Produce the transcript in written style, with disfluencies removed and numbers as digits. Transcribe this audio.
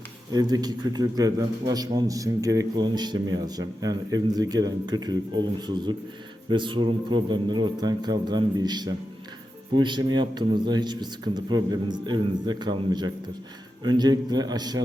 Evdeki kötülüklerden ulaşmanız için gerekli olan işlemi yazacağım. Yani evinize gelen kötülük, olumsuzluk ve sorun problemleri ortadan kaldıran bir işlem. Bu işlemi yaptığımızda hiçbir sıkıntı probleminiz evinizde kalmayacaktır. Öncelikle aşağı